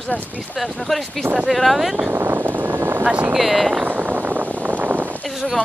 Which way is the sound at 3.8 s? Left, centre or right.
Right.